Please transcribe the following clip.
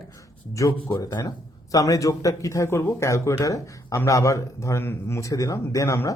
যোগ করে, তাই না? তো আমরা এই যোগটা কিথায় করব? ক্যালকুলেটারে। আমরা আবার ধরেন মুছে দিলাম, দেন আমরা।